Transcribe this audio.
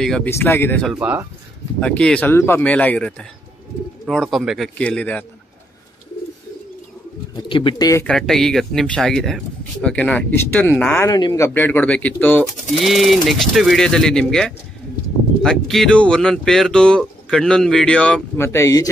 ಈಗ ಬಿಸಿಲಾಗಿದೆ ಸ್ವಲ್ಪ, ಅಕ್ಕಿ ಸ್ವಲ್ಪ ಮೇಲಾಗಿರುತ್ತೆ, ನೋಡ್ಕೊಬೇಕು ಅಕ್ಕಿ ಎಲ್ಲಿದೆ ಅಂತ. ಅಕ್ಕಿ ಬಿಟ್ಟು ಕರೆಕ್ಟಾಗಿ ಈಗ 10 ನಿಮಿಷ ಆಗಿದೆ, ಓಕೆನಾ. ಇಷ್ಟು ನಾನು ನಿಮ್ಗೆ ಅಪ್ಡೇಟ್ ಕೊಡಬೇಕಿತ್ತು. ಈ ನೆಕ್ಸ್ಟ್ ವಿಡಿಯೋದಲ್ಲಿ ನಿಮಗೆ ಅಕ್ಕಿದು ಒಂದೊಂದು ಪೇರ್ದು ಕಣ್ಣೊಂದು ವಿಡಿಯೋ ಮತ್ತು ಈಚೆ.